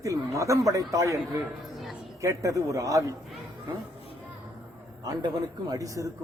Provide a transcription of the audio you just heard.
மதம் படைத்தாய் என்று கேட்டது ஒரு ஆவி. ஆண்டவனுக்கும் அடிசெருக்கும்.